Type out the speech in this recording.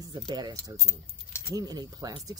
This is a badass toe chain. Came in a plastic.